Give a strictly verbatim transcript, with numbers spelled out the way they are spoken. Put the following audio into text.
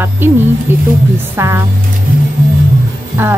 Ini itu bisa uh,